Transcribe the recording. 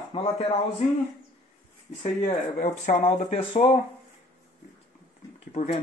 Uma lateralzinha. Isso aí é opcional da pessoa, que porventura.